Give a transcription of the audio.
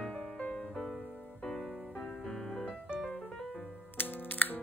(no speech)